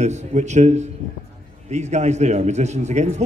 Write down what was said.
Which is these guys there, Musicians Against.